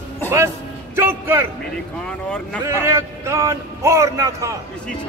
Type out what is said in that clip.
बस चुप कर। मेरे कान और न खा। मेरे कान और ना खा। इसी।